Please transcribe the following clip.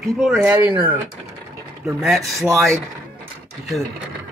People are having their mats slide because of